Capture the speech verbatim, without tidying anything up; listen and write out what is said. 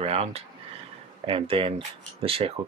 Round, and then the shackle.